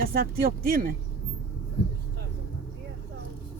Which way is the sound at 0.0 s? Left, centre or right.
Right.